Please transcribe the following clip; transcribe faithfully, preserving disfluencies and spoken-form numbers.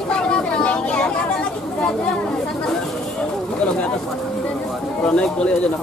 Kalau ke atas, kalau naik boleh aja.